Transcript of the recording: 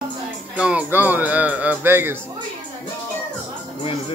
Go on, Vegas. Win.